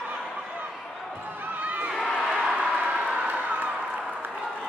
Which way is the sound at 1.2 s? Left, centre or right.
Right.